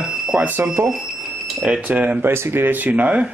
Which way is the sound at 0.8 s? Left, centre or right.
Right.